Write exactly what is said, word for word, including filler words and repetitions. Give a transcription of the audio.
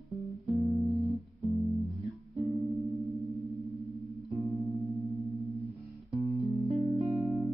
(no speech)